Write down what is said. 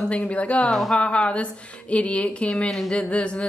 And be like, oh, haha, this idiot came in and did this and